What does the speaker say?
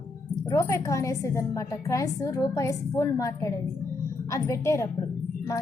రూపాయి కానేసేది అనమాట. కాయిన్స్ రూపాయి వేసి ఫోన్ మాట్లాడేది. అది పెట్టారు అప్పుడు. మా.